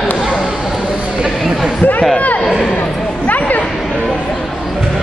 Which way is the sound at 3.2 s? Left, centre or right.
Left.